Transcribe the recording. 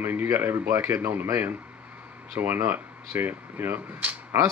You got every blackhead known to man, so why not? See, you know, I